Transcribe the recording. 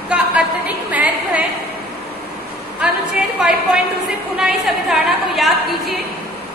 का अत्यधिक महत्व है। अनुच्छेद 5.2 से पुनः इस अभिधारणा को याद कीजिए।